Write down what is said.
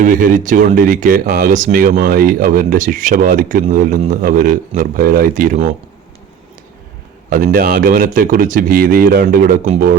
വിഹരിച്ചുകൊണ്ടിരിക്കെ ആകസ്മികമായി അവന്റെ ശിക്ഷ ബാധിക്കുന്നതിൽ നിന്ന് അവർ നിർഭയരായി തീരുമോ? അതിന്റെ ആഗമനത്തെക്കുറിച്ച് ഭീതിയിലാണ്ട് കിടക്കുമ്പോൾ.